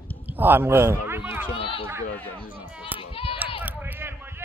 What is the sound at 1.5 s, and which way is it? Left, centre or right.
Speech, centre.